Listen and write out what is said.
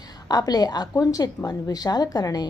आपले आकुंचित मन विशाल करणे.